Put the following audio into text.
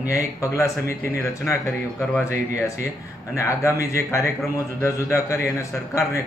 ન્યાયિક પગલાં સમિતિની રચના કરવા જઈ રહ્યા છીએ અને આગામી જે કાર્યક્રમો જુદા જુદા કરી અને સરકારને.